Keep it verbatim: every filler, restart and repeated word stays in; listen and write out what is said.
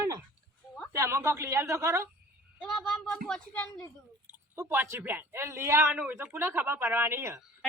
ને તેમાં કોક લઈ આલ તો ખરો. તમારા બામ પણ પોચી પેન લીધું. તું પહોંચી પેન એ લઈ આવવાનું હોય તો કોને ખબર પડવાની હે?